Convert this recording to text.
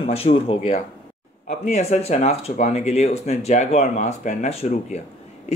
मशहूर हो गया। अपनी असल शनाख्त छुपाने के लिए उसने जैगवार मास्क पहनना शुरू किया।